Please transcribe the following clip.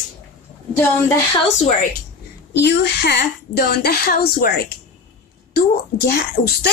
Done the housework. You have done the housework. Tú ya, usted.